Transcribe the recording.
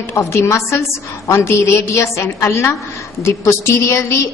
Of the muscles on the radius and ulna, the posteriorly.